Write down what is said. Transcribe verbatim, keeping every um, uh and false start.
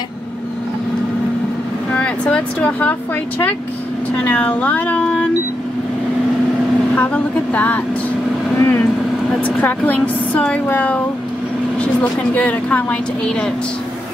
Alright, so let's do a halfway check. Turn our light on. Have a look at that. Mm, that's crackling so well. She's looking good. I can't wait to eat it.